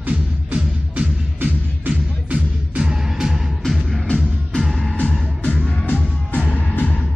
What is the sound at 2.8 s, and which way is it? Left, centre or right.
Music, centre.